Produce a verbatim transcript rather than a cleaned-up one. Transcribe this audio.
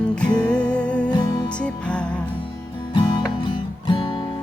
คืนที่ผ่าน